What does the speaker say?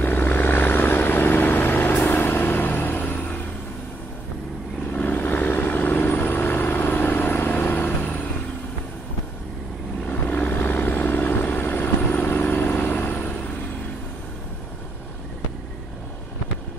(no speech)